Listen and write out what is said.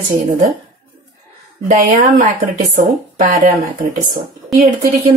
ചെയ്യുന്നത് ഡയാമാഗ്നറ്റിസവും പാരാമാഗ്നറ്റിസവും. ഈ എടുത്തിരിക്കുന്ന